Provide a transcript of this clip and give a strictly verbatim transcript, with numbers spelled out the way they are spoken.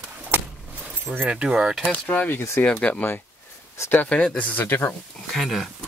We're gonna do our test drive. You can see I've got my stuff in it. This is a different kind of